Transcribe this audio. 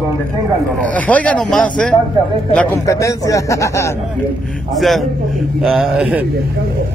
Oiga nomás, la competencia. O sea,